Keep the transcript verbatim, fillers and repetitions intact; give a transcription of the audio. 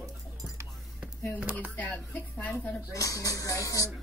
Whom he stabbed six times on a bridge near the driver.